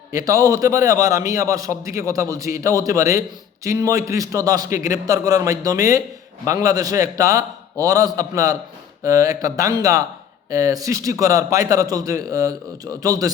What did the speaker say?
এটাও হতে পারে, আবার আমি আবার সব দিকে কথা বলছি, এটাও হতে পারে চিন্ময় কৃষ্ণ দাসকে গ্রেপ্তার করার মাধ্যমে বাংলাদেশে একটা আপনার একটা দাঙ্গা সৃষ্টি করার পায়তারা চলতেছে।